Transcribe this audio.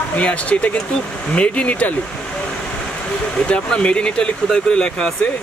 নিয়ে আসছি। এটা কিন্তু মেড ইন ইটালি, এটা আপনার মেড ইন ইটালি খোদাই করে লেখা আছে।